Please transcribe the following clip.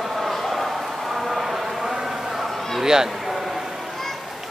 Durian.